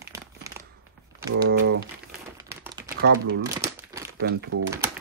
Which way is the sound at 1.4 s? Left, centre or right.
Right.